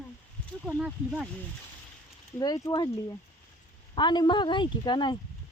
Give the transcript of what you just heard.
कोण असली भाजी? लयच वाढली आहे. आणि महाग आहे की का नाही?